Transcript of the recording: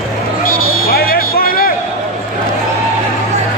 Fight it, fight it!